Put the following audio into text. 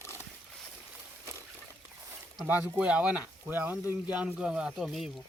પાછું કોઈ આવે ના, કોઈ આવે ને તો એમ કહેવાનું કે આ તો અમે.